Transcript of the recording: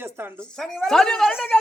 చేస్తాడు. శనివారం.